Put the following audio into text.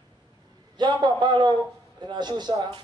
Jambo ambalo linashusha.